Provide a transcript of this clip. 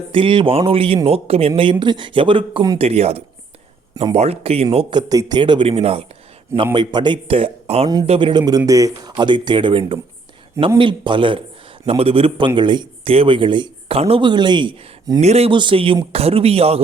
வானொலியின் நோக்கம் என்ன என்று எவருக்கும் தெரியாது. நம் வாழ்க்கையின் நோக்கத்தை தேட விரும்பினால் நம்மை படைத்த ஆண்டவரிடமிருந்தே அதை தேட வேண்டும். நம்மில் பலர் நமது விருப்பங்களை, தேவைகளை, கனவுகளை நிறைவு செய்யும் கருவியாக.